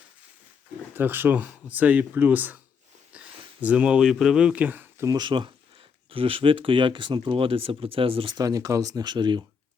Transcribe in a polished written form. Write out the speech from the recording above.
Так що це і плюс зимової прививки, тому що дуже швидко і якісно проводиться процес зростання калусних шарів.